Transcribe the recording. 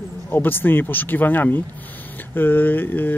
Obecnymi poszukiwaniami.